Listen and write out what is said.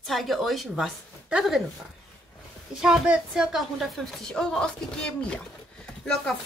Zeige euch, was da drin war. Ich habe circa 150 Euro ausgegeben. Ja, locker.